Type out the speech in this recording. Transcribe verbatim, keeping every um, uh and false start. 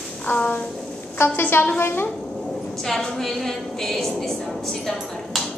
और कब से चालू भइल है? चालू भइल है तेईस दिसंबर सितंबर।